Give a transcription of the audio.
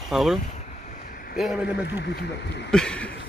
Добро. Еве, не ме дупи ти да ти.